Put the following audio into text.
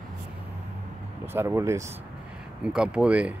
Los árboles, un campo de